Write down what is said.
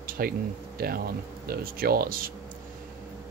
Tighten down those jaws.